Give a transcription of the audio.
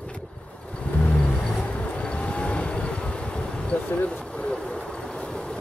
Сейчас селедочку порежу.